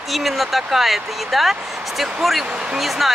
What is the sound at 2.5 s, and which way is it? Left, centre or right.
Speech, centre.